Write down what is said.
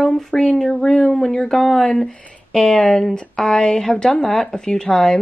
Roam free in your room when you're gone. And I have done that a few times.